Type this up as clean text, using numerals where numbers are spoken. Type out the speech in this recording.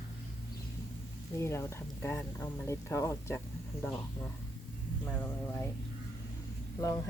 นี่เราทำการเอาเมล็ดเขาออกจากดอกเนาะ มาโรยไว้ ลอง